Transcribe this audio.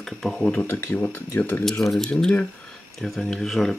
Походу такие вот где-то лежали в земле, где-то они лежали.